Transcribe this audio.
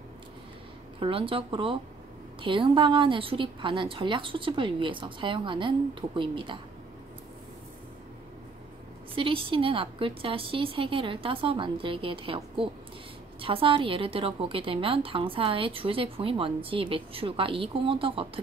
결론적으로 대응 방안을 수립하는 전략 수집을 위해서 사용하는 도구입니다. 3C는 앞글자 C 3개를 따서 만들게 되었고, 자사를 예를 들어 보게 되면 당사의 주요 제품이 뭔지, 매출과 이익 공헌도가 어떻게